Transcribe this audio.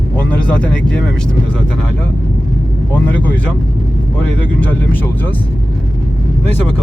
Onları zaten ekleyememiştim de zaten hala. Onları koyacağım. Orayı da güncellemiş olacağız. Neyse bakalım.